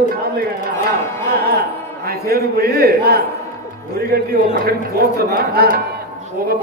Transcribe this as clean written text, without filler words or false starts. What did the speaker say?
ఆయన చేను పోయి వరిగడ్డి ఒక పక్కన పోస్తున్నా. ఒక.